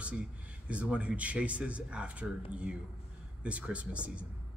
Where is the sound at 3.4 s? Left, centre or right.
Right.